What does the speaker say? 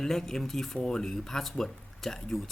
เลข MT4 หรือ Password จะอยู่